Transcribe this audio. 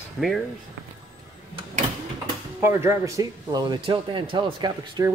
Mirrors. Power driver seat, along with a tilt and telescopic steering.